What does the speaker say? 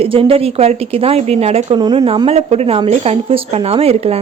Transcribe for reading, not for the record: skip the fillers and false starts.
Gender ஈக்குவாலிட்டிக்கு தான் இப்படி நடக்கணும்னு நம்மளை போட்டு நாமளே கன்ஃபியூஸ் பண்ணாமல் இருக்கலாம்.